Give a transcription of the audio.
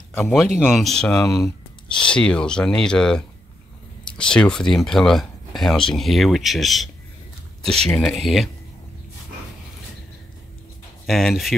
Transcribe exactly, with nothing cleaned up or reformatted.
I'm waiting on some seals. I need a seal for the impeller housing here, which is this unit here, and a few